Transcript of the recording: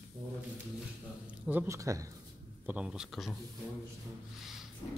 Запускай, потом расскажу.